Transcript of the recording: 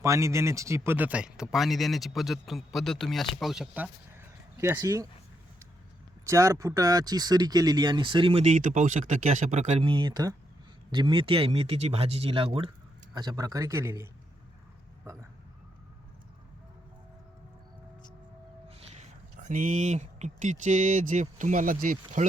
पाणी देण्याची जी पद्धत आहे, तर पाणी देण्याची पद्धत तुम्ही अशी पाहू शकता की अशी 4 फुटाची सरी केलेली आणि सरीमध्ये इथं पाहू शकता की अशा प्रकारे मी इथं जी मेथी आहे, मेथीची भाजीची लागवड अशा प्रकारे केलेली आहे बघा. आणि तुतीचे जे तुम्हाला जे फळं.